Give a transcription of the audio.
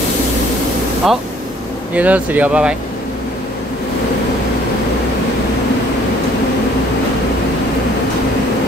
好，列车驶离，拜拜。